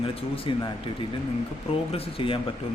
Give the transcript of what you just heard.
നിങ്ങൾ ചൂസ് ചെയ്യുന്ന ആക്ടിവിറ്റിയിൽ നിങ്ങൾക്ക് പ്രോഗ്രസ് ചെയ്യാൻ പറ്റുമോ.